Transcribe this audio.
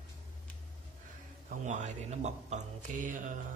Ở ngoài thì nó bọc bằng cái.